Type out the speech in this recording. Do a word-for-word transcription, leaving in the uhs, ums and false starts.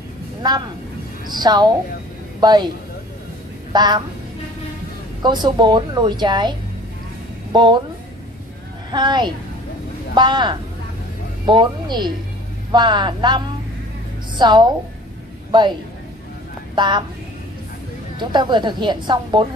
năm, sáu, bảy, tám. Câu số bốn lùi trái. bốn, hai, ba, bốn nghỉ và năm, sáu, bảy, tám. Chúng ta vừa thực hiện xong bốn.